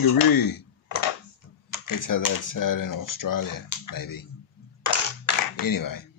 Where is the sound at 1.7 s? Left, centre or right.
Left.